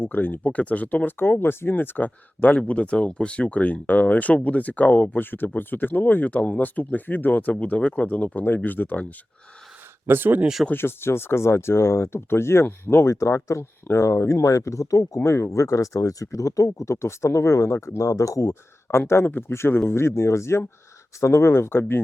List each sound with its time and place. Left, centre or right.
0.0 s speech: left
10.1 s speech: right
10.7 s speech: left
13.1 s speech: left
18.9 s speech: left